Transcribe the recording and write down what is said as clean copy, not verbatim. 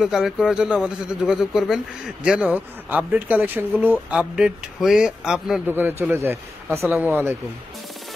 Collect করার জন্য আমাদের সাথে যোগাযোগ করবেন, যেন আপডেট কালেকশনগুলো আপডেট হয়ে আপনার দোকানে চলে যায়। আসসালামু আলাইকুম।